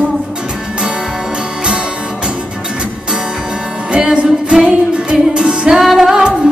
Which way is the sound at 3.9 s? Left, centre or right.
Right.